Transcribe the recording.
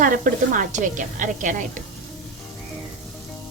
അരപ്പെടുത്ത് മാറ്റി വെക്കാം അരയ്ക്കാനായിട്ട്.